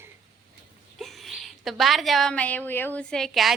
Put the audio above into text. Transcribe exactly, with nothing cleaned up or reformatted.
તો બહાર જવામાં એવું એવું છે કે.